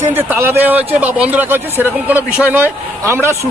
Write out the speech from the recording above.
যে তালা দেওয়া হয়েছে বা বন্ধ রাখা হয়েছে সেরকম কোনো বিষয় নয়। আমরা।